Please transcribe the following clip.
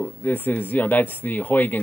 This is, you know, that's the Huygens.